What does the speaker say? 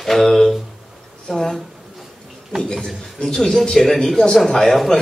上来啊！你就已经填了，你一定要上台啊，不然。